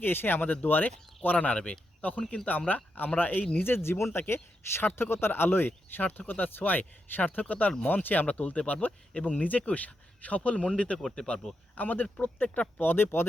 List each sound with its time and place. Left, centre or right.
0.0 s speech: left
3.6 s speech: left
4.9 s speech: left
6.1 s speech: left
7.4 s speech: left
9.1 s speech: left
11.7 s speech: left
12.8 s speech: left